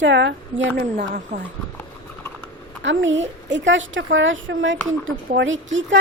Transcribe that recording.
যেন না হয়। আমি এই কাজটা করার সময় কিন্তু পরে কী কাজ।